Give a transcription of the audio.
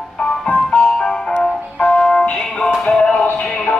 Jingle bells, jingle.